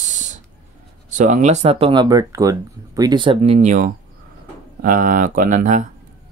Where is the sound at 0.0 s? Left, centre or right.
Right.